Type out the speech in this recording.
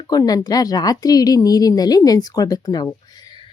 ನಂತರ ರಾತ್ರಿ ಇಡೀ ನೀರಿನಲ್ಲಿ ನೆನೆಸ್ಕೊಳ್ಬೇಕು ನಾವು.